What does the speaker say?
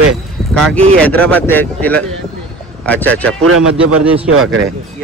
कहाँ की? हैदराबाद। अच्छा, पूरे मध्य प्रदेश के बकरे।